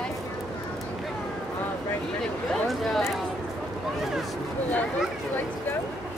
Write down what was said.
All right. You did a good job. Would you like to go?